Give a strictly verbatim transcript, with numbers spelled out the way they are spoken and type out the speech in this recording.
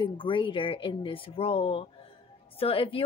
Greater in this role. So if you